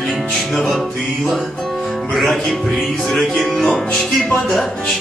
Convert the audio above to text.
Личного тыла, браки, призраки, ночки, подачки.